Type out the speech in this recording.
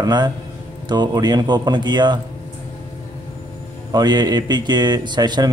करना है। तो ओडियन को ओपन किया और ये APK session.